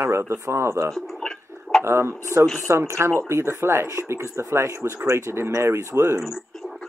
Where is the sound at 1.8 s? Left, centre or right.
Right.